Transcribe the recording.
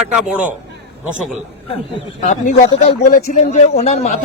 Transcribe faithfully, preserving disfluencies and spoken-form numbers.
একটা বড় রসগোল্লা। আপনি গতকাল বলেছিলেন যে ওনার মাথা।